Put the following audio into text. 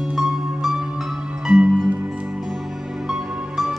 (no speech)